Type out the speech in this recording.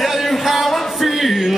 Tell you how I'm feeling.